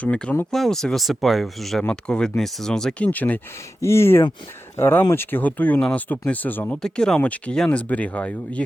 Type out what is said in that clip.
Мікронуклеуси висипаю, вже матковидний сезон закінчений. І рамочки готую на наступний сезон. Такі рамочки я не зберігаю. Їх